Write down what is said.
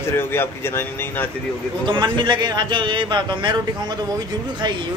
रही होगी, आपकी जनानी नहीं नाच रही होगी तो उसका मन नहीं लगे। अच्छा यही बात है, मैं रोटी खाऊंगा तो वो भी जरूर खाएगी।